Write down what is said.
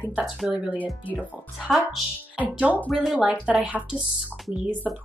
Think that's really, really a beautiful touch. I don't really like that I have to squeeze the